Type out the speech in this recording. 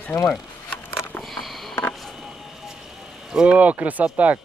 Снимай. О, красота!